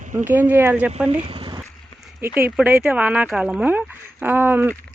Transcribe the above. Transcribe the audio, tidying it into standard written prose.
ఇంకేం చేయాలి చెప్పండి. ఇక ఇప్పుడైతే వానాకాలము.